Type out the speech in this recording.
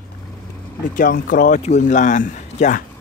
វាចង់ក្រជួញឡានចាស់។